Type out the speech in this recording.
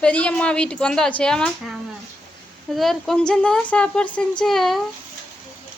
பெரியம்மா வீட்டுக்கு வந்தாச்சு. ஆமா. ஆமாம். இது வேறு கொஞ்சம் தான் சாப்பாடு செஞ்சேன்.